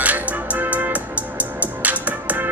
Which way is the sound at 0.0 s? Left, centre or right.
Right.